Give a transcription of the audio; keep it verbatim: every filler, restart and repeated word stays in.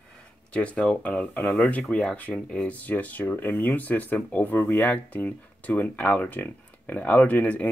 Just know an, an allergic reaction is just your immune system overreacting to an allergen. And an allergen is